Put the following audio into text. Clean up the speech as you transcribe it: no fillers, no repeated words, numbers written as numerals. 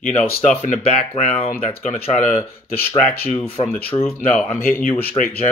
stuff in the background that's going to try to distract you from the truth. No, I'm hitting you with straight gems.